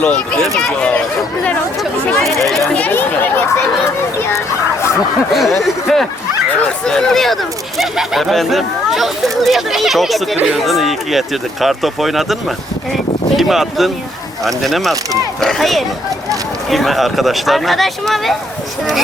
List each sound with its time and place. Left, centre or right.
0.0 s speech: centre
2.1 s speech: centre
2.7 s chatter: left
5.3 s speech: centre
10.3 s speech: centre
10.6 s speech: centre